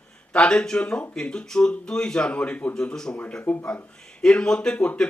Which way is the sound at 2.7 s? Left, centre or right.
Centre.